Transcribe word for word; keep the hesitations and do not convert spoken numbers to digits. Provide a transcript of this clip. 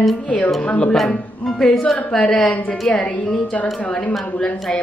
Piye yo, manggulan besok lebaran. Jadi hari ini cara Jawane manggulan saya.